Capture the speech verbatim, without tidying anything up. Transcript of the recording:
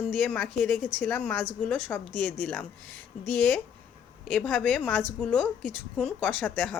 দিয়ে মাখিয়ে রেখেছিলাম মাছগুলো সব দিয়ে দিলাম। দিয়ে এভাবে মাছগুলো কিছুক্ষণ কষাতে হবে।